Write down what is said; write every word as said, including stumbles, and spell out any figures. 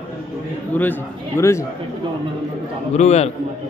గురూజీ, గురూజీ, గురువు గారు.